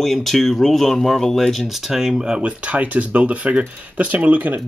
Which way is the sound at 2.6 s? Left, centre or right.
Right.